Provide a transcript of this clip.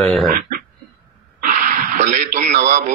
रहे हैं। भले ही तुम नवाब हो।